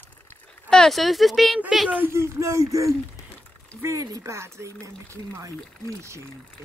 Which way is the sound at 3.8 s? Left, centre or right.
Right.